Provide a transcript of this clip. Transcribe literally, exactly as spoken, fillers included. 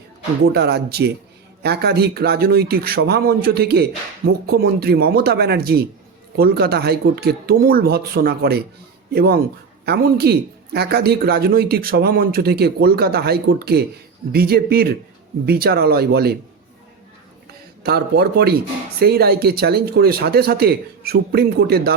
গোটা রাজ্যে। একাধিক রাজনৈতিক সভামঞ্চ থেকে মুখ্যমন্ত্রী মমতা ব্যানার্জি কলকাতা হাইকোর্টকে তুমুল ভৎসনা করে এবং এমনকি একাধিক রাজনৈতিক সভামঞ্চ থেকে কলকাতা হাইকোর্টকে বিজেপির বিচারালয় বলে। তার পরপরই সেই রায়কে চ্যালেঞ্জ করে সাথে সাথে সুপ্রিম কোর্টের।